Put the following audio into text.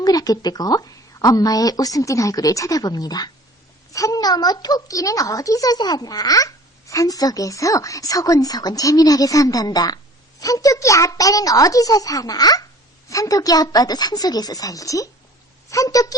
동그랗게 뜨고 엄마의 웃음 띤 얼굴을 쳐다봅니다. 산 너머 토끼는 어디서 사나? 산속에서 소곤소곤 재미나게 산단다. 산토끼 아빠는 어디서 사나? 산토끼 아빠도 산속에서 살지? 산토끼.